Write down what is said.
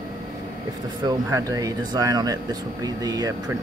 If the film had a design on it, this would be the print